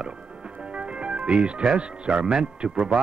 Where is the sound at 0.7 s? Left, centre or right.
Right.